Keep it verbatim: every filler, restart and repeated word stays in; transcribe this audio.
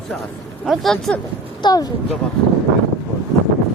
No to co, to rzuć. Zobacz.